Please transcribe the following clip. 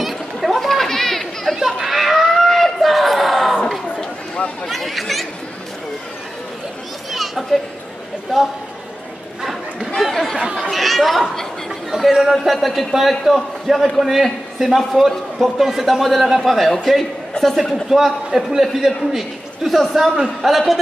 Te vois pas. Hector. Ah, Hector. Ok, Hector. Hector. Ok, non, non, t'inquiète pas, Hector, je reconnais, c'est ma faute, pourtant c'est à moi de la réparer, ok? Ça c'est pour toi et pour les fidèles publics. Tous ensemble, à la côte.